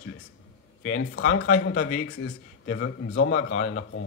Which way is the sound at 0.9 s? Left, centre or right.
Left.